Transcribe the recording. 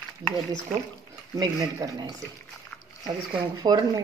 ये अब इसको मैरिनेट करना है इसे। अब इसको हमको फ़ौरन।